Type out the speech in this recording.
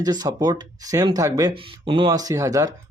Support same থাকবে 79,000।